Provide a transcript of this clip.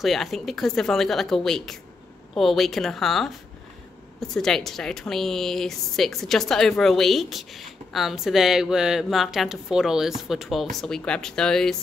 Clear. I think because they've only got like a week or a week and a half. What's the date today? 26, just over a week. So they were marked down to $4 for 12, so we grabbed those.